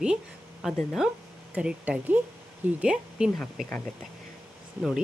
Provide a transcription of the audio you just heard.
ಅದನ್ನು ಕರೆಕ್ಟಾಗಿ ಹೀಗೆ ಪಿನ್ ಹಾಕಬೇಕಾಗತ್ತೆ ನೋಡಿ.